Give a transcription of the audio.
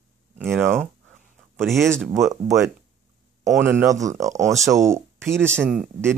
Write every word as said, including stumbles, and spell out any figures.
You know? But here's, but, but on another, on, so Peterson didn't.